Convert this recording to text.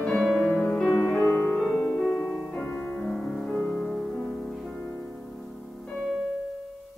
(no speech)